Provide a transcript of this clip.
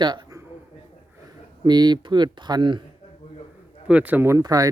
จะ มีพืชพันธุ์ พืชสมุนไพร